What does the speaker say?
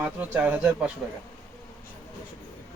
মাত্র 4500 টাকা।